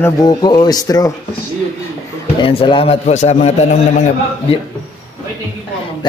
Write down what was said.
Ano, buko o straw? Ayan, salamat po sa mga tanong ng mga.